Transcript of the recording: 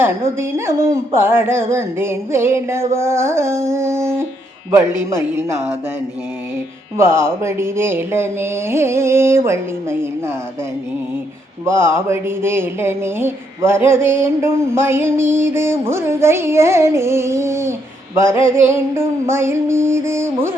அனுதினமும் பாட வந்தேன் வேலவா. வள்ளிமயில் நாதனே வாவடி வேலனே, வள்ளிமயில் நாதனே வாவடி வேலனே, வரவேண்டும் மயில் மீது முருகையனே, வரவேண்டும் மயில் மீது.